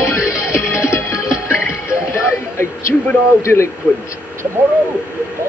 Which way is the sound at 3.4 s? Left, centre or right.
Left.